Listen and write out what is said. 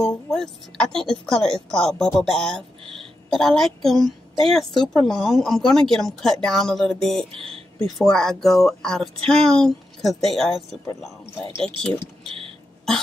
I think this color is called Bubble Bath, but I like them. They are super long. I'm going to get them cut down a little bit before I go out of town because they are super long, but they're cute.